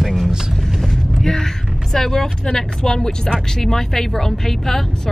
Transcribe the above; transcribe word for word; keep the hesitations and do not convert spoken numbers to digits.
Things. Yeah, so we're off to the next one, which is actually my favourite on paper. Sorry.